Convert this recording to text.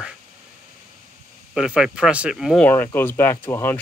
But if I press it more, it goes back to 100.